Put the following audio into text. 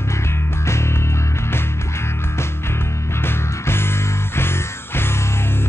(no speech)